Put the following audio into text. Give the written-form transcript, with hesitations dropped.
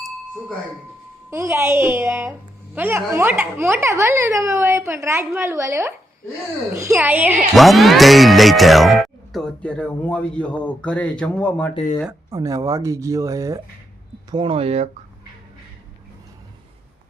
શું કાંઈ? હું ગાય ભલે મોટા મોટા ભલે તમે હોય, પણ રાજમાલું હાલે હો. One day later. તો અત્યારે હું આવી ગયો હો ઘરે જમવા માટે અને વાગી ગયો હે 12:45.